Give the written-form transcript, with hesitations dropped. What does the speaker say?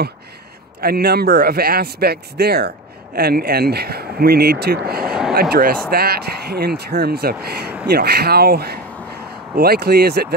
A number of aspects there. And we need to address that in terms of, how likely is it that